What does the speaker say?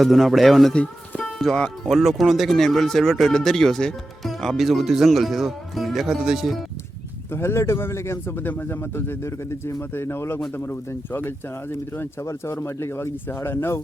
આપણે આવ્યા નથી. જો આ ઓલ્લો ખૂણો દેખે ને, ઓલી સાઈડ બેઠો એટલે દરિયો છે, આ બીજું બધું જંગલ છે, તો તમને દેખાતું તો છે. તો hello to family, કેમ છો બધા? મજામાં? તો જય દ્વારકાધીશ, જય માતા. એના વ્લોગમાં તમારું બધાને સ્વાગત છે. આજે મિત્રો સવાર સવારમાં એટલે કે વાગી છે 9:30.